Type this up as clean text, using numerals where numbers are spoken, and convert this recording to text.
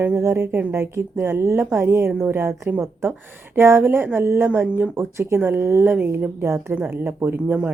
കറിയൊക്കെ ഉണ്ടാക്കി. നല്ല പനിയായിരുന്നു രാത്രി മൊത്തം. രാവിലെ നല്ല മഞ്ഞും ഉച്ചയ്ക്ക് നല്ല വെയിലും രാത്രി നല്ല പൊരിഞ്ഞ മഴ.